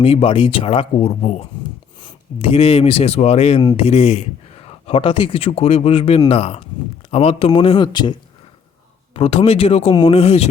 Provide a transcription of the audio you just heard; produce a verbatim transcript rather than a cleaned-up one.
আমি বাড়ি ছাড়া করব। ধীরে মিসেস ওয়ারেন, ধীরে, হঠাৎই কিছু করে বসবেন না। আমার তো মনে হচ্ছে, প্রথমে যেরকম মনে হয়েছিল।